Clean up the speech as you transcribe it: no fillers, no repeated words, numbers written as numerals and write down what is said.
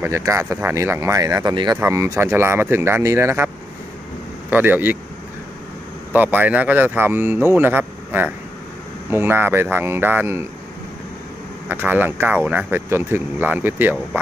บรรยากาศสถานีหลังใหม่นะตอนนี้ก็ทำชานชาลามาถึงด้านนี้แล้วนะครับ ก็เดี๋ยวอีก ต่อไปนะก็จะทำนู่นนะครับ มุ่งหน้าไปทางด้าน อาคารหลังเก่านะไปจนถึงร้านก๋วยเตี๋ยว